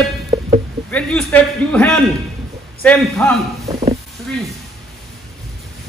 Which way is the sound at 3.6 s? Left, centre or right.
Right.